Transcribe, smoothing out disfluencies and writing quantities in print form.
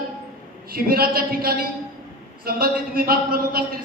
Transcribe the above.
शिबिराच्या ठिकाणी संबंधित विभाग प्रमुख असतील.